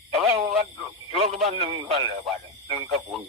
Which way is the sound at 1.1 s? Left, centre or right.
Centre.